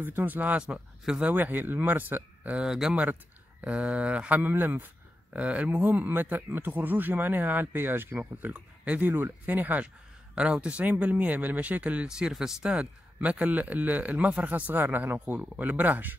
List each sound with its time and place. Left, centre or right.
0.0 s speech: right